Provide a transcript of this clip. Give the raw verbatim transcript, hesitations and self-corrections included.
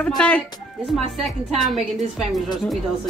This is my second time making this famous recipe though, so.